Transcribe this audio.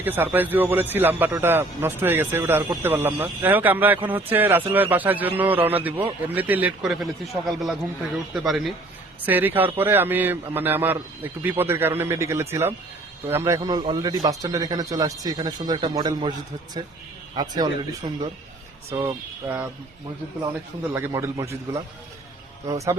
Surprise দিব বলেছিলাম, but ওটা নষ্ট হয়ে গেছে, ওটা আর করতে পারলাম না। যাই হোক, আমরা এখন হচ্ছে রাসেল ভাইয়ের বাসার জন্য রওনা দিব। এমনিতেই লেট করে ফেলেছি, সকালবেলা ঘুম থেকে উঠতে পারিনি। সেহরি খাওয়ার পরে আমি মানে আমার একটু বিপদের কারণে মেডিকেলে ছিলাম। তো আমরা এখন অলরেডি বাস স্ট্যান্ডের এখানে চলে আসছি। এখানে সুন্দর একটা মডেল মসজিদ হচ্ছে, আছে অলরেডি সুন্দর। সো মসজিদগুলো অনেক সুন্দর লাগে, মডেল মসজিদগুলো। তো।